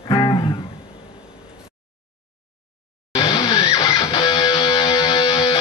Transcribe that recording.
(no speech)